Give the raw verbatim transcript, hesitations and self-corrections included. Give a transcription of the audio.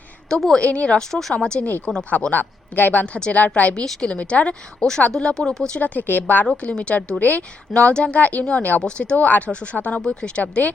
তবুও এ নিয়ে রাষ্ট্র সমাজে নেই কোনো ভাবনা। গাইবান্ধা জেলার প্রায় বিশ কিলোমিটার ও সাদুল্লাপুর উপজেলা থেকে বারো কিলোমিটার দূরে নলডাঙ্গা ইউনিয়নে অবস্থিত আঠারোশো সাতানব্বই খ্রিস্টাব্দে।